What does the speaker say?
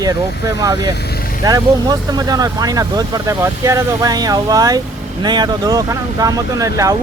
રોપવેમાં આવીએ ત્યારે બહુ મસ્ત મજાનો હોય, પાણીના ધોધ પડતા હોય. અત્યારે તો ભાઈ અહીંયા અવાય નહીં. આ તો દવાખાનાનું કામ હતું ને એટલે આવું.